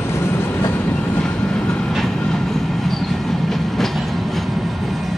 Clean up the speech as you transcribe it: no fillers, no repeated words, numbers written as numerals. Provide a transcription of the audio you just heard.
(no speech)